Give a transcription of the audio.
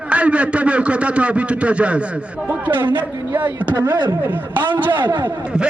Elbette boykota tabi tutacağız. Bu köhne dünya yıkılır. Ancak ve